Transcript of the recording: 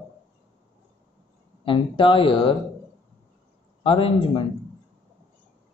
Entire arrangement.